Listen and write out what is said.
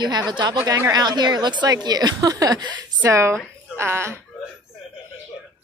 You have a doppelganger out here. It looks like you. So,